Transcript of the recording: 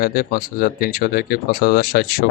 মেয়াদে ৫,৩০০ থেকে ৫,৭০০।